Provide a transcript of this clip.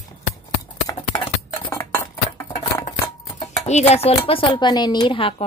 ಈಗ ಸ್ವಲ್ಪ ಸ್ವಲ್ಪನೇ ನೀರು ಹಾಕೊಂಡು.